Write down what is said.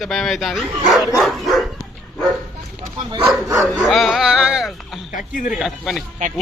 భయం అవుతుంది. పని.